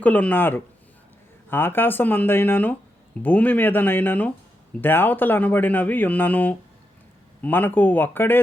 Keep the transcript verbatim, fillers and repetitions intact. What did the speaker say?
కులున్నారు. ఆకాశమందైనను భూమి మీదనైనను దేవతలనబడినవి యున్నను మనకు ఒక్కడే.